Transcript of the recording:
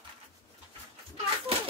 ऐसे।